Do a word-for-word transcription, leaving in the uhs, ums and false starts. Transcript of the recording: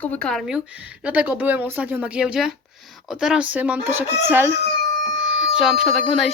Wykarmił, dlatego byłem ostatnio na giełdzie. O, teraz y, mam też taki cel, że na przykład jak będę.